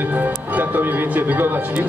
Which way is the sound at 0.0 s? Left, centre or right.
Right.